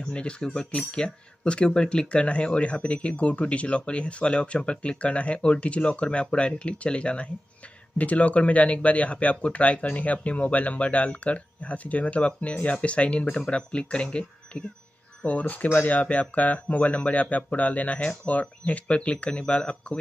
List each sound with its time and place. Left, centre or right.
0.0 s speech: centre
15.2 s speech: left